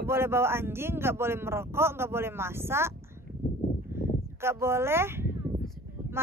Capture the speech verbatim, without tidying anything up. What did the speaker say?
Boleh bawa anjing, nggak boleh merokok, nggak boleh masak, nggak boleh.